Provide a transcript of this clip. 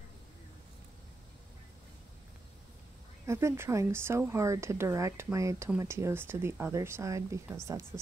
I've been trying so hard to direct my tomatillos to the other side because that's the